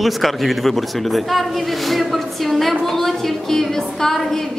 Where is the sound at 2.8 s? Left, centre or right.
Centre.